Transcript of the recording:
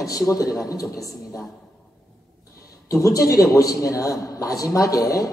치고 들어가면 좋겠습니다. 두 번째 줄에 보시면은 마지막에.